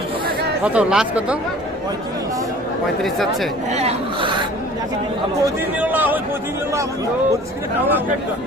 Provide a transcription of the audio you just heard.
কত লাস্ট কত? 35 যাচ্ছে।